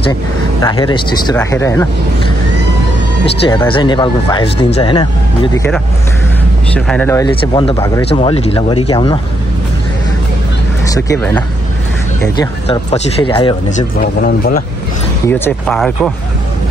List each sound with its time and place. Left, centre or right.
0.6 s speech: centre
3.4 s speech: centre
6.7 s speech: centre
10.9 s speech: centre
12.4 s speech: centre
15.2 s speech: centre